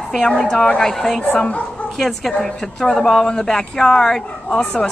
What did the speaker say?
Family dog, I think. Some kids get to throw the ball in the backyard. Also a